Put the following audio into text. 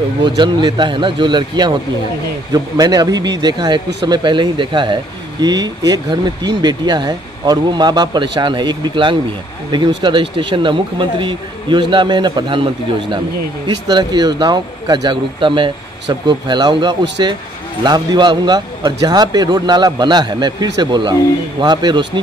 वो जन्म लेता है ना, जो लड़कियां होती हैं, जो मैंने अभी भी देखा है, कुछ समय पहले ही देखा है कि एक घर में 3 बेटियां हैं और वो माँ बाप परेशान है, एक विकलांग भी है, लेकिन उसका रजिस्ट्रेशन न मुख्यमंत्री योजना में है न प्रधानमंत्री योजना में। इस तरह की योजनाओं का जागरूकता मैं सबको फैलाऊंगा, उससे लाभ दिवाऊंगा। और जहाँ पे रोड नाला बना है, मैं फिर से बोल रहा हूँ, वहाँ पे रोशनी।